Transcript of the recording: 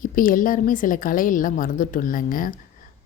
இப்போ எல்லாருமே சில கலையெல்லாம் மறந்துட்டோம் இல்லைங்க.